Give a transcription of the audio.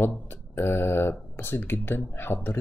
رد بسيط جدا. حضرت.